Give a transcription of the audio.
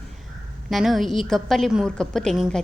ನಾನು ಈ ಕಪ್ಪಲ್ಲಿ 3 ಕಪ್ಪು ತೆಂಗಿನಕಾಯಿ.